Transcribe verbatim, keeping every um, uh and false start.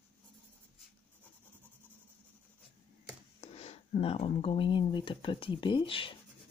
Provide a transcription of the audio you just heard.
Now I'm going in with the Petit Beige.